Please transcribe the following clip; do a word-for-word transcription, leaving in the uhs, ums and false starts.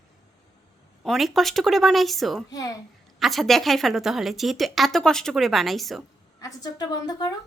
অনেক কষ্ট করে বানাইছো। হ্যাঁ। আচ্ছা দেখাই ফেলো তাহলে, যেহেতু এত কষ্ট করে বানাইছো। আচ্ছা চোখটা বন্ধ করো।